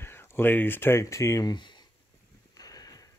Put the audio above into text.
Ladies Tag Team.